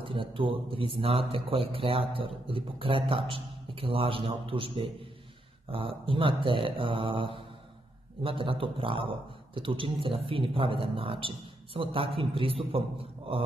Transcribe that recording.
Na to da vi znate ko je kreator ili pokretač neke lažne optužbe. Imate na to pravo da to učinite na fin i pravedan način. Samo takvim pristupom.